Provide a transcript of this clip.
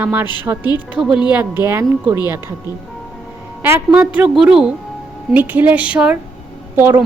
আমার সতীর্থ বলিয়া জ্ঞান করিয়া থাকি। একমাত্র গুরু নিখিলেশ্বর পরম।